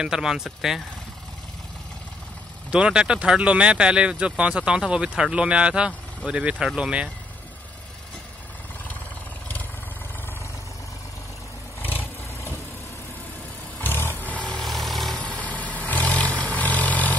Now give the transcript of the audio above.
अंतर मान सकते हैं। दोनों ट्रैक्टर थर्ड लो में है। पहले जो 557 था वो भी थर्ड लो में आया था और ये भी थर्ड लो में है।